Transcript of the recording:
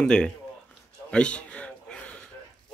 근데 아이씨.